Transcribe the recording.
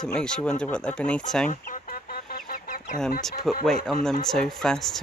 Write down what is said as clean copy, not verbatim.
It makes you wonder what they've been eating to put weight on them so fast.